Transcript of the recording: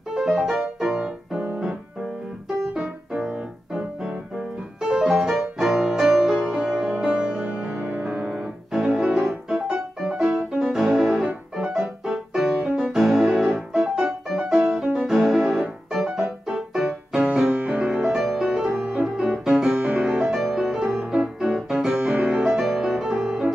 (no speech)